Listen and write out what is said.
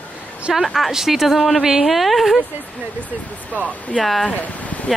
Shan actually doesn't want to be here. This is the spot. Yeah.